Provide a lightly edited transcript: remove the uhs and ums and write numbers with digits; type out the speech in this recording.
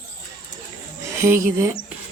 ಹೇಗಿದೆ?